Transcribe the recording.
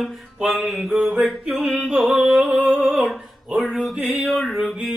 പങ്കുവെക്കുമ്പോൾ ഒഴുകി ഒഴുകി.